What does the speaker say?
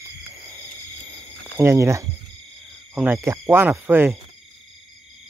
Anh em nhìn này, hôm nay kẹt quá là phê.